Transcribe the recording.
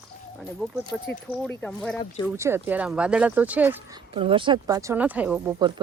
અને બપોર પછી થોડીક આમ વરાપ જેવું છે. અત્યારે આમ વાદળા તો છે જ, પણ વરસાદ પાછો ન થાય એવો બપોર.